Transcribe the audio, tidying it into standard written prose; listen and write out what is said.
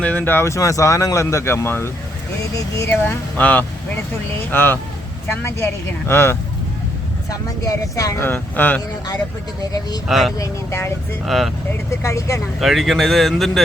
ഇതിന്റെ ആവശ്യമായ സാധനങ്ങൾ എന്തൊക്കെയാ അമ്മ? ഇത് ഇതില് ജീരകം, വെളുത്തുള്ളി, ചമ്മന്തി അരക്കണം. ചമ്മന്തി അരച്ചാണ് ഇതിന് അരപ്പിട്ട് വിരവി കടുകെണ്ണയും താളിച്ച് എടുത്ത് കഴിക്കണം. കഴിക്കണം. ഇത് എന്തിന്റെ?